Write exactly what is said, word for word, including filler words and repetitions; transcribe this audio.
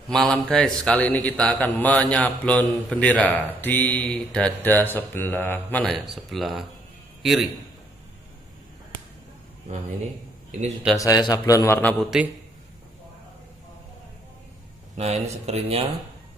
Malam guys, kali ini kita akan menyablon bendera di dada sebelah mana ya? Sebelah kiri. Nah, ini ini sudah saya sablon warna putih. Nah, ini screennya.